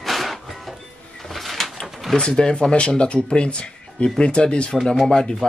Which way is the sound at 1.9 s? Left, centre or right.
Centre.